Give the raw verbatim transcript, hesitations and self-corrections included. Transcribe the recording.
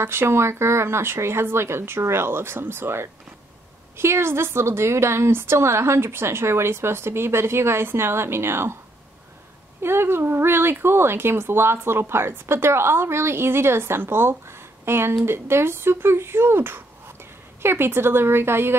Construction worker, I'm not sure, he has like a drill of some sort. Here's this little dude. I'm still not a hundred percent sure what he's supposed to be, but if you guys know, let me know. He looks really cool and came with lots of little parts, but they're all really easy to assemble and they're super cute. Here, pizza delivery guy, you guys.